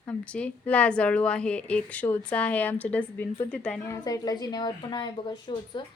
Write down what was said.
आमची लाजाळू आहे, एक शोचं आहे. आमचं डस्टबिन पण तिथं आणि ह्या साईडला जिन्यावर पण आहे बघा शोचं.